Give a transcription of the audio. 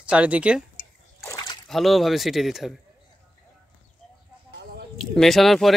চারিদিকে ভালোভাবে ছিটিয়ে দিতে হবে। মেশানোর পরে।